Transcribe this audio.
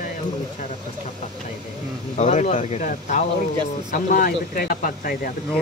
ವಿಚಾರ ಪ್ರಸ್ತಾಪ ಆಗ್ತಾ ಇದೆ. ಅವರೇ ಟಾರ್ಗೆಟ್. ತಾವು ತಮ್ಮ ಇದಕ್ಕೆ ಆಗ್ತಾ ಇದೆ ಅದಕ್ಕೆ.